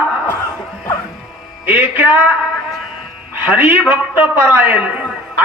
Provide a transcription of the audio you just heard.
एका हरिभक्त परायण.